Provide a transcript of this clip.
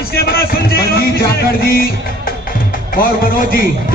इसके बाद संजय मंजीत जाखड़ जी और मनोज जी।